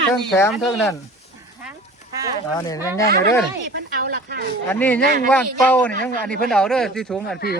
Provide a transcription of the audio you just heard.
ทั้งแถมทั้งนั้น อ๋อ นี่ยังอยู่เด้อ เพิ่นเอาละค่ะ อันนี้ยังว่างเปล่านี่ยัง อันนี้เพิ่นเอาเด้อที่ถุงอันพี่